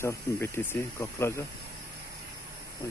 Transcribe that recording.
BTC Kokrajhar.